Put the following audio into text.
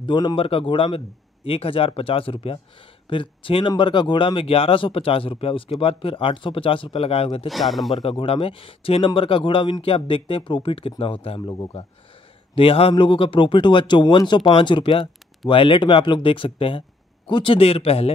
2 number का घोड़ा में 1050 रुपया, फिर 6 नंबर का घोड़ा में 1150 रुपया, उसके बाद फिर 850 रुपया लगाए हुए थे 4 नंबर का घोड़ा में। 6 नंबर का घोड़ा विन किया। आप देखते हैं प्रॉफिट कितना होता है हम लोगों का। तो यहाँ हम लोगों का प्रॉफिट हुआ 5405 रुपया। वॉलेट में आप लोग देख सकते हैं। कुछ देर पहले।